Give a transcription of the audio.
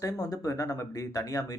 Time வந்து இப்ப என்ன நம்ம இப்படி தனியா மீட்.